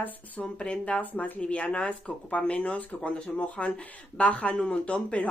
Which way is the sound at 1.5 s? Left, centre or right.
Left.